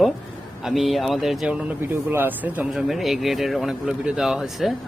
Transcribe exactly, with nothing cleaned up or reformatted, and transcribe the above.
আমি আমাদের যে অন্যান্য ভিডিওগুলো আছে জমজমের এই গ্রেডের অনেকগুলো ভিডিও দেওয়া হয়েছে।